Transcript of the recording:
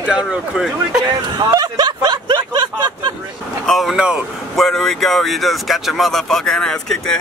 Down real quick. Do it again, Austin. Fucking Michael talked over it. Oh no, where do we go? You just got your motherfucking ass kicked in.